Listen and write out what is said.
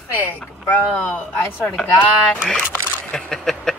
Bro, I swear to God.